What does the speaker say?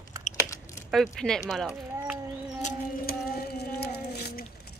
Open it, my love.